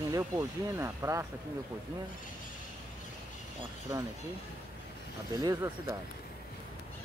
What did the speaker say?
Em Leopoldina, a praça aqui em Leopoldina, mostrando aqui a beleza da cidade.